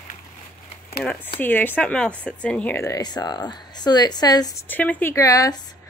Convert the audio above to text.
And let's see, there's something else that's in here that I saw. So it says Timothy grass.